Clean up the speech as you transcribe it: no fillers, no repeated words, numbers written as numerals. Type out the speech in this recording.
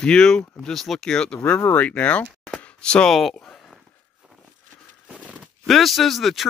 View. I'm just looking out the river right now. So this is the